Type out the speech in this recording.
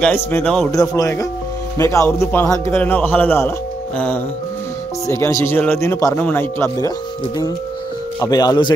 Guys, මේ තමයි උඩ ෆ්ලෝර් එක. මේක අවුරුදු 50ක් විතර වෙනවා වහලා දාලා. ඒ කියන්නේ සීෂෙල් වල තියෙන පරණම නයිට් ක්ලබ් එක. ඉතින් අපේ යාළුවෝ.